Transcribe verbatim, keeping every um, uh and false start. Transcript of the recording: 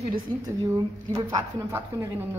Für das Interview, liebe Pfadfinder und Pfadfinderinnen.